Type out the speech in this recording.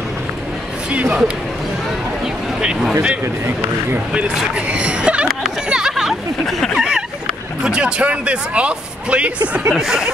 Fever. Okay. Here's a good angle right here. Wait a second. Could you turn this off, please?